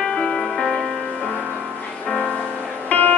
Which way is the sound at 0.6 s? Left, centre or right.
Centre.